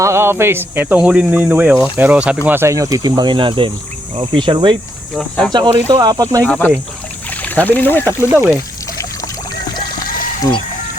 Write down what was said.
Mga ka-office, etong huli ni Noe oh. Pero sabi ko nga sa inyo, titimbangin natin. Official weight. Tansya ko rito, apat mahigit eh. Sabi ni Noe, tatlo daw eh.